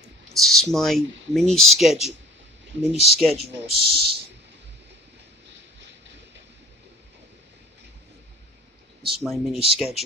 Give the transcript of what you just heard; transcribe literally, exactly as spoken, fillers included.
This is my mini schedule. Mini schedules. This is my mini schedule.